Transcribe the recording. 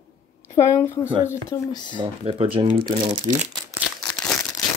Variante française de Thomas. Bon, mais pas Jean Luc non plus.